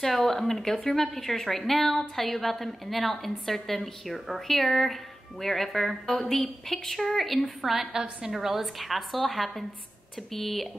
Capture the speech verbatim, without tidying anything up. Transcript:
So I'm gonna go through my pictures right now, tell you about them, and then I'll insert them here or here, wherever. So the picture in front of Cinderella's castle happens to be